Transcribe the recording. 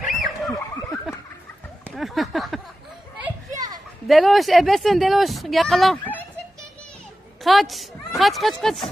Deloş ebesin Deloş yakala. Kaç. Kaç kaç kaç.